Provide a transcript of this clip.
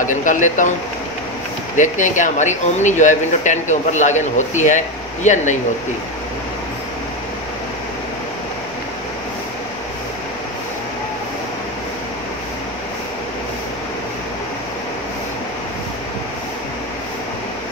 Login कर लेता हूँ। देखते हैं क्या हमारी ओमनी जो है विंडो 10 के ऊपर लॉगिन होती है या नहीं होती।